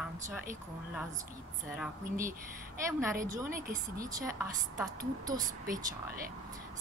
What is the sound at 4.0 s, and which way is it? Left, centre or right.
A woman's voice, centre.